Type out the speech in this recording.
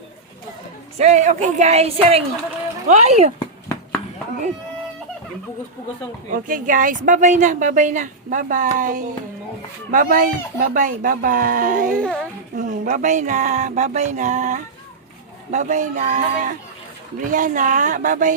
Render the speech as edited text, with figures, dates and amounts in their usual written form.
So, okay guys, sharing. Hoy! Okay. Yung bugas-bugas ang Okay guys, bye-bye na, bye-bye na. Bye-bye. Bye-bye, bye-bye, bye-bye. Bye-bye na, bye-bye na. Bye-bye na. Brianna, bye-bye.